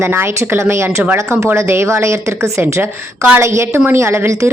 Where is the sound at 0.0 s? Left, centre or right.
Right.